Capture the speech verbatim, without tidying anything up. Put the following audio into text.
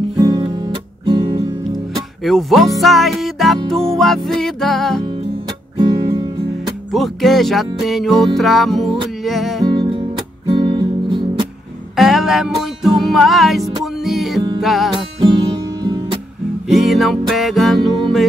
Eu vou sair da tua vida, porque já tenho outra mulher. Ela é muito mais bonita e não pega no meu.